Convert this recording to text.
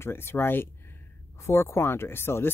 Right? 4 quadrants. So this